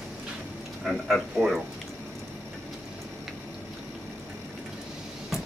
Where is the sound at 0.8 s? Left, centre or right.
Centre.